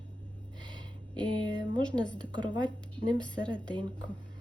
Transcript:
І можна задекорувати ним серединку.